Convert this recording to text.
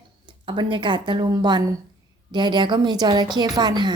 เอาบรรยากาศตะลุมบอล เดี๋ยวเดี๋ยวก็มีจระเข้ฟาดหาง